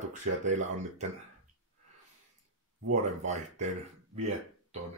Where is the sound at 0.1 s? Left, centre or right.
Centre.